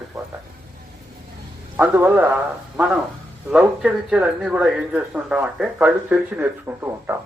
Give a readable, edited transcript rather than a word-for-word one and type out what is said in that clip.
పోతాయి. అందువల్ల మనం లౌక్య విద్యలన్నీ కూడా ఏం చేస్తుంటాం అంటే కళ్ళు తెరిచి నేర్చుకుంటూ ఉంటాం.